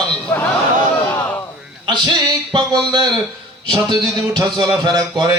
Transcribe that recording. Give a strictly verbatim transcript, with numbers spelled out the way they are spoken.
আশিক পাগলদের সাথে যদি উঠা চলাফেরা করে।